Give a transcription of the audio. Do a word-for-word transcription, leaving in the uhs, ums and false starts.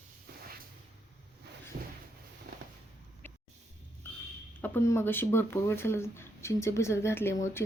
आपण मगाशी भरपूर वेळ झालं चिंच भिजत घातल्यामुळे.